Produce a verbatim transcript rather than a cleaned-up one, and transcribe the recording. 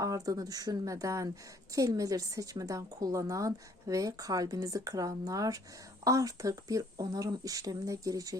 Ardını düşünmeden, kelimeleri seçmeden kullanan ve kalbinizi kıranlar artık bir onarım işlemine girecek.